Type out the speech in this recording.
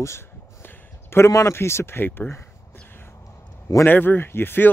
Put them on a piece of paper. Whenever you feel